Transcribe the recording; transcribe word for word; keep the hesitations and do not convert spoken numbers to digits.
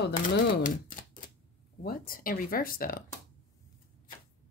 The moon. What? In reverse, though.